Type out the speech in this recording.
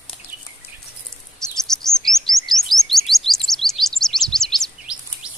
(no speech)